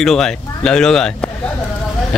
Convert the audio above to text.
Luôn rồi, luôn rồi.